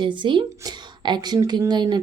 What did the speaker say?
చేసి action king అయిన.